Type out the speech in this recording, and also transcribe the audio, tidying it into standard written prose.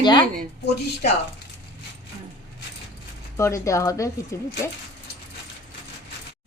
যা। 25টা। পরে দেওয়া হবে খিচুড়িতে।